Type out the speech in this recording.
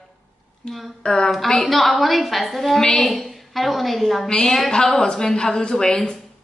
No. No, I want to visit it. Me. I don't want to live there. Have a husband, have loads of wines.